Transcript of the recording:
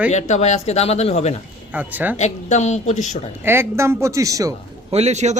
পেয়ারটা ভাই আজকে দামাদামি হবে না। আচ্ছা, একদম 2500 টাকা। একদম 2500 হইলে।